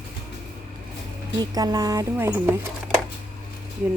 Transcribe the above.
มีกะลาด้วยเห็นไหม อยู่